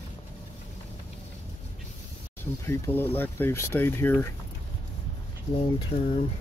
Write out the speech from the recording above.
Some people look like they've stayed here long term.